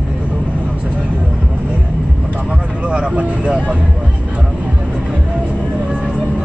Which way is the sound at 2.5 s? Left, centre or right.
Right.